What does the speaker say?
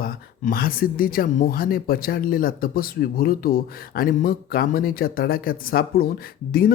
महासिद्धीच्या मोहाने पछाडलेला तपस्वी भुलतो आणि मग कामनेच्या तडाख्यात सापडून दीन.